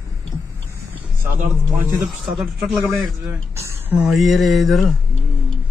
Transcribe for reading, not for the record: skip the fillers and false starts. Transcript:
7 8 5 6 7 8 truck लगे पड़े हैं। हाँ ये रे इधर।